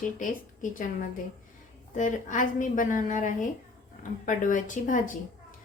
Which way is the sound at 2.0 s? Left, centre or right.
Left.